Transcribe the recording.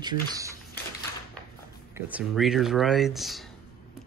Got some Reader's Rides.